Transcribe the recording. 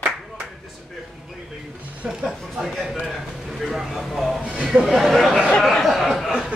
We're not going to disappear completely. Once we get there, we'll be round that bar.